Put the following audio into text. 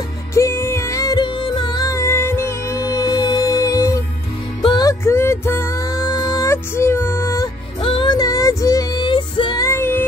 消える前に、僕たちは同じ星。